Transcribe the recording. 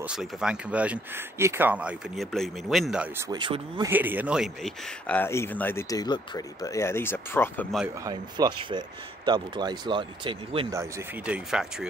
Sleeper van conversion, you can't open your blooming windows, which would really annoy me, even though they do look pretty. But yeah, these are proper motorhome flush fit, double glazed, lightly tinted windows if you do factory.